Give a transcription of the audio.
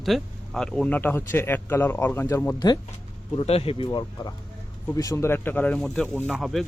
আর ওড়নাটা হচ্ছে এক কালার অর্গানজার মধ্যে, পুরোটা হেভি ওয়ার্ক করা। খুবই সুন্দর একটা কালারের মধ্যে ওড়না হবে।